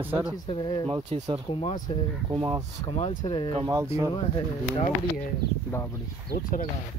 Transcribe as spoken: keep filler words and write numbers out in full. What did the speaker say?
Sir Malsisar है, मलसीसर, कुमास है, कुमास, कमालसर है, कमालसर, है, डाबड़ी है, डाबड़ी, बहुत सारा गाँव है।